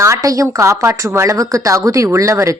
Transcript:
நாட்டையும் காப்பாற்றும் அளவுக்கு தகுதி உள்ளவருக்கு.